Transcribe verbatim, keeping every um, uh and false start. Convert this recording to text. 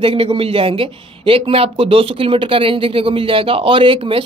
देखने को मिल जाएंगे। एक में आपको दो सौ किलोमीटर का रेंज देखने को मिल जाएगा और एक में।